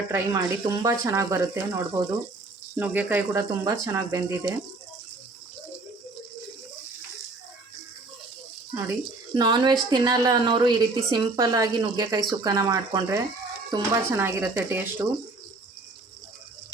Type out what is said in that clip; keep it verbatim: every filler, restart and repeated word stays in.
Try ಮಾಡಿ, ತುಂಬ ಚೆನ್ನಾಗಿ ಬರುತ್ತೆ. ನೋಡ್ಬೋದು, ನುಗ್ಗೆಕಾಯಿ ಕೂಡ ತುಂಬ ಚೆನ್ನಾಗಿ ಬೆಂದಿದೆ ನೋಡಿ. ನಾನ್ ವೆಜ್ ತಿನ್ನಲ್ಲ ಅನ್ನೋರು ಈ ರೀತಿ ಸಿಂಪಲ್ಲಾಗಿ ನುಗ್ಗೆಕಾಯಿ ಸುಕ್ಕನ ಮಾಡಿಕೊಂಡ್ರೆ ತುಂಬ ಚೆನ್ನಾಗಿರುತ್ತೆ ಟೇಸ್ಟು.